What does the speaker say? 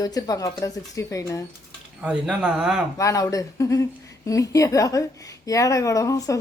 வச்சிருப்பாங்க அப்புறம் 65ன்னு. அது என்னன்னா வேணா விடு, நீ ஏதாவது ஏடகூடமா சொல்லு.